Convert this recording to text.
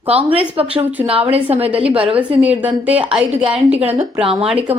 ಕಾಂಗ್ರೆಸ್ ಪಕ್ಷವು ಚುನಾವಣೆ ಸಮಯದಲ್ಲಿ ಭರವಸೆ ನೀಡಿದಂತೆ 5 ಗ್ಯಾರಂಟಿಗಳನ್ನು ಪ್ರಾಮಾಣಿಕ.